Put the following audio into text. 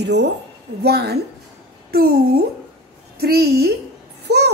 0, 1, 2, 3, 4.